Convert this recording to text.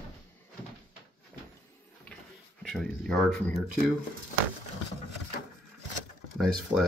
Show you the yard from here too. Nice flat.